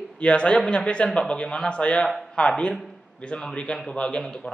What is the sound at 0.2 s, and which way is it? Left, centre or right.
A man's voice, left.